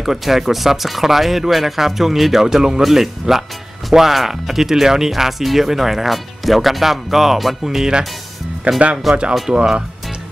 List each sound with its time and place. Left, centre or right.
0.0 s speech: centre
2.4 s speech: centre
8.7 s speech: right
9.1 s speech: centre
9.5 s speech: right